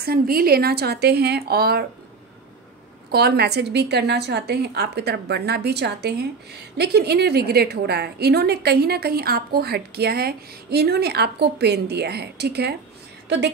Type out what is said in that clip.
भी लेना चाहते हैं और कॉल मैसेज भी करना चाहते हैं, आपकी तरफ बढ़ना भी चाहते हैं, लेकिन इन्हें रिग्रेट हो रहा है। इन्होंने कहीं ना कहीं आपको हर्ट किया है, इन्होंने आपको पेन दिया है, ठीक है। तो।